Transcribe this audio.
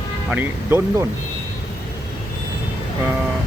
आणि दोन दोन.